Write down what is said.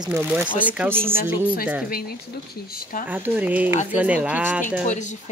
Meu amor, essas calças lindas. Opções que vem dentro do kit, tá? Adorei, flanelada. Tem cores diferentes.